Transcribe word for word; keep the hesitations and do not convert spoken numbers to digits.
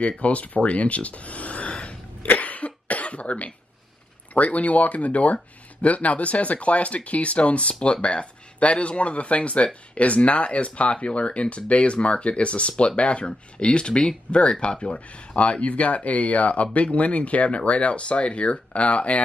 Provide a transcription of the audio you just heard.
Get close to forty inches. Pardon me. Right when you walk in the door, this, now this has a classic Keystone split bath. That is one of the things that is not as popular in today's market, is a split bathroom. It used to be very popular. Uh, you've got a, uh, a big linen cabinet right outside here, uh, and